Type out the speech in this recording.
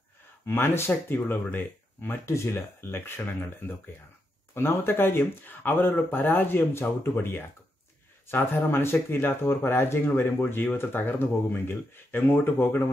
മനഃശക്തിയുള്ളവരുടെ മറ്റു ചില ലക്ഷണങ്ങൾ എന്തൊക്കെയാണ്? ഒന്നാമത്തെ കാര്യം, അവരവരുടെ പരാജയം ചവിട്ടുപടിയാക്കും. സാധാരണ മനഃശക്തിയില്ലാത്തവർ പരാജയങ്ങൾ വരുമ്പോൾ ജീവിതത്തിൽ തകർന്നു പോകുമെങ്കിൽ എങ്ങോട്ട് പോകണമെന്ന്